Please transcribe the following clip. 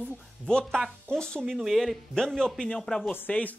Vou estar consumindo ele, dando minha opinião pra vocês.